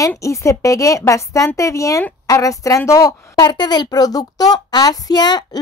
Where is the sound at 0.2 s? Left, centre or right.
Left.